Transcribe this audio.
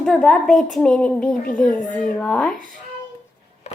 Burada da Batman'in bir bileziği var.